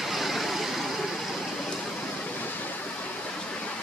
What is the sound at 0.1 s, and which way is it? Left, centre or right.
Vehicle, centre.